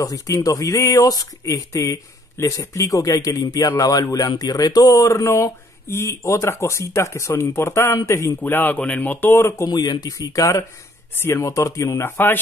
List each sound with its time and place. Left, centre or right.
0.0 s speech: left
4.9 s speech: left
8.4 s speech: left
9.7 s speech: left
11.1 s speech: left